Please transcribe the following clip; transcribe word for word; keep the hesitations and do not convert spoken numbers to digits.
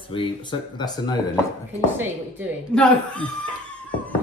Three. So that's a no then, isn't it? Can you see what you're doing? No.